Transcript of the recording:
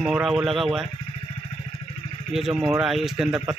मोहरा वो लगा हुआ है। ये जो मोहरा है इसके अंदर।